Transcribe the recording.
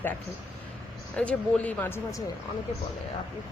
দেখেন, এই যে বলি মাঝে মাঝে অনেকে বলে আপনি।